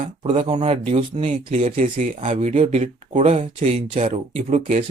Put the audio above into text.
ఇప్పుడు దాకా ఉన్న డ్యూస్ ని క్లియర్ చేసి ఆ వీడియో డిలీట్ కూడా చేయించారు. ఇప్పుడు కేసు.